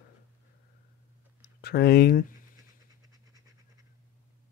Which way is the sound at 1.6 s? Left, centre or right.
Left.